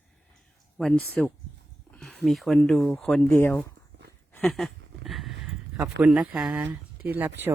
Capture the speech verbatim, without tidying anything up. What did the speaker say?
วันศุกร์ มีคนดูคนเดียว ขอบคุณนะคะที่รับชม